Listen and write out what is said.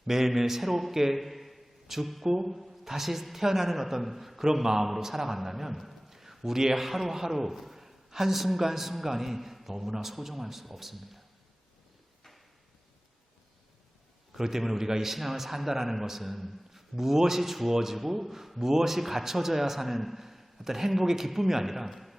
매일매일 새롭게 죽고 다시 태어나는 어떤 그런 마음으로 살아간다면 우리의 하루하루 한순간순간이 너무나 소중할 수 없습니다. 그렇기 때문에 우리가 이 신앙을 산다라는 것은 무엇이 주어지고 무엇이 갖춰져야 사는 어떤 행복의 기쁨이 아니라